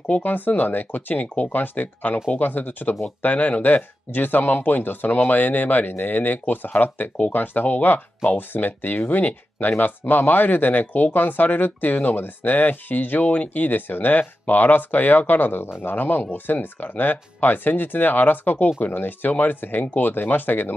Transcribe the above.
交換するのはね、こっちに交換して、交換するとちょっともったいないので、13万ポイントそのまま ANA マイルにね、ANA コース払って交換した方が、まあ、おすすめっていう風になります。まあ、マイルでね、交換されるっていうのもですね、非常にいいですよね。まあ、アラスカエアカナダとか7万5000ですからね。はい、先日ね、アラスカ航空のね、必要マイル数変更出ましたけども、